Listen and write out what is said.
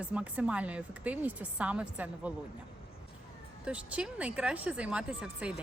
З максимальною ефективністю саме в це новолуння. Тож чим найкраще займатися в цей день?